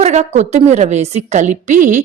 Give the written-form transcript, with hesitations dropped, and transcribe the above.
చివరగా కొత్తిమీర వేసి కలిపి.